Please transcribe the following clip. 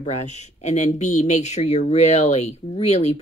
Brush, and then B, make sure you're really, really